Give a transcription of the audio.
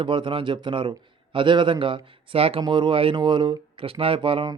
పడుతున్నామని చెప్తున్నారు. అదేవిధంగా శాఖమూరు, ఐనవోలు, కృష్ణాయపాలెం,